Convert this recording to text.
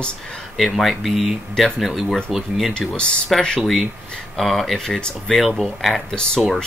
It might be definitely worth looking into, especially if it's available at the source.